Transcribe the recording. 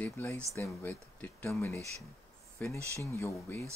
Stabilize them with determination, finishing your waist.